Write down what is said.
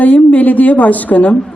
Sayın Belediye Başkanım,